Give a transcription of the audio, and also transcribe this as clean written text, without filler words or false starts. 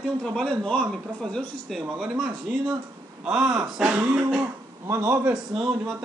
Tem um trabalho enorme para fazer o sistema. Agora imagina, saiu uma nova versão de uma